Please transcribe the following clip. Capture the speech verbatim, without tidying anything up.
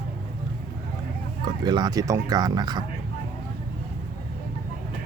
กดเวลาที่ต้องการนะครับ